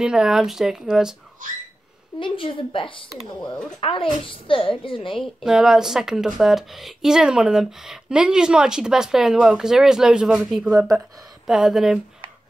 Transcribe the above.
No, I'm just joking, guys. Ninja's the best in the world. Ali's third, isn't he? No, like second or third. He's in one of them. Ninja's not actually the best player in the world because there is loads of other people that are better than him.